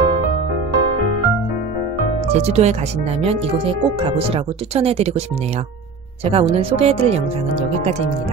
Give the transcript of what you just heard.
제주도에 가신다면 이곳에 꼭 가보시라고 추천해드리고 싶네요. 제가 오늘 소개해드릴 영상은 여기까지입니다.